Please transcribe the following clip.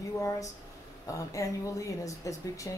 Ours annually, and as big changes.